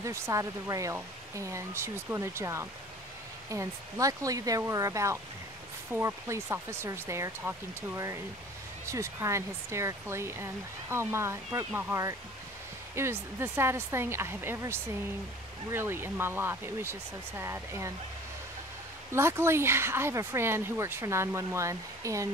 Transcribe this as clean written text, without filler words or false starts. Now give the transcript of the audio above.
Other side of the rail, and she was going to jump. And luckily there were about 4 police officers there talking to her, and she was crying hysterically, and oh my, it broke my heart. It was the saddest thing I have ever seen really in my life. It was just so sad. And luckily I have a friend who works for 911, and